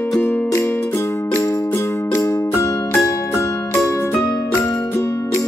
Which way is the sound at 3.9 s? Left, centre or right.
Left.